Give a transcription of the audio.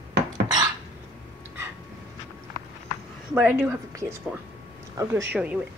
But I do have a PS4. I'll go show you it.